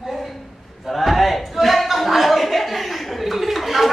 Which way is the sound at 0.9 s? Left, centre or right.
Centre.